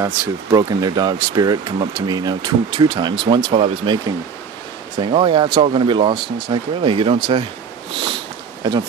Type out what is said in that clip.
Who've broken their dog's spirit come up to me now two times. Once while I was making, saying, "Oh yeah, it's all going to be lost." And it's like, really? You don't say? I don't.